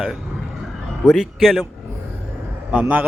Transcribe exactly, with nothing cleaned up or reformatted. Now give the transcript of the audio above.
ഒരിക്കലും നന്നാക.